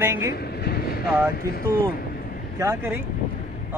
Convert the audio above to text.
करेंगे, किंतु क्या करें।